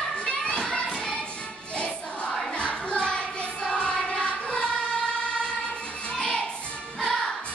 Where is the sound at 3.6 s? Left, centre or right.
Left.